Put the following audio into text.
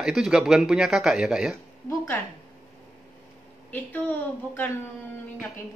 Itu juga bukan punya kakak ya, Kak ya? Bukan. Itu bukan minyak ibu.